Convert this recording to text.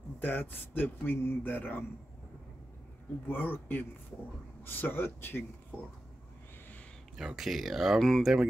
That's the thing that I'm working for, searching for. Okay, then we